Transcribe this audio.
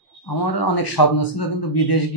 আমার অনেক স্বপ্ন ছিল, কিন্তু বিদেশ।